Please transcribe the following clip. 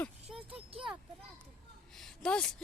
Що таке, оператор? Нас.